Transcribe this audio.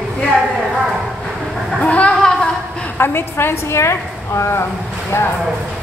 Yeah, there are. I meet friends here. Yeah.